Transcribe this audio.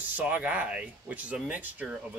Saugeye, which is a mixture of a